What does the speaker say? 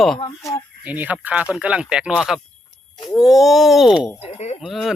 นี่ครับ ข่าเพิ่นกำลังแตกหน่อครับ โอ้ เออ